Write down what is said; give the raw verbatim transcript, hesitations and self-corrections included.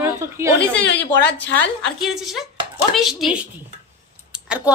ও নিচে ওই যে বড়ার ঝাল, আর কি এনেছিস রে? ও মিষ্টি। মিষ্টি। আর।